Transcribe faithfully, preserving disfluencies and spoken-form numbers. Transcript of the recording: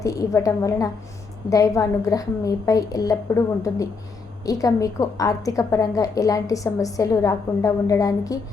ఇవ్వటం వలన దైవ అనుగ్రహం మీపై ఎల్లప్పుడూ ఉంటుంది. ఇక మీకు ఆర్థిక పరంగా ఎలాంటి సమస్యలు రాకుండా ఉండడానికి.